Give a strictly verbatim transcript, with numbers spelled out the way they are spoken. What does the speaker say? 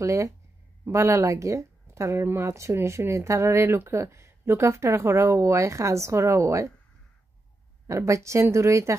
ভালো লাগে। তারার মাত শুনে শুনে তারারে look look after করাও হয়, কাজ করাও হয়। আর বাচ্চান দূরেই।